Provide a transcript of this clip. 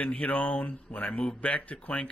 In Girón, when I moved back to Cuenca.